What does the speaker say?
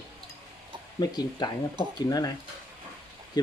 ไม่กินไก่นะพ่อกินแล้วนะ